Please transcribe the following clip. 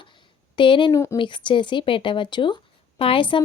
తేనెను మిక్స్ చేసి పెట్టవచ్చు. పాయసం.